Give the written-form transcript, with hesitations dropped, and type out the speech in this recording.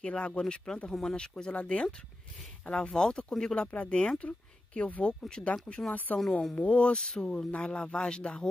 Lá água nos plantas, arrumando as coisas lá dentro. Ela volta comigo lá pra dentro, que eu vou dar continuação no almoço, na lavagem da roupa.